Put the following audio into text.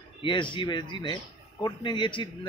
ASG VSG ने, court ने ये चीज़।